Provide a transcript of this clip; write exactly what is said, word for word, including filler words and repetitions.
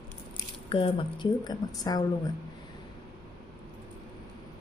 Cơ mặt trước cả mặt sau luôn ạ. À.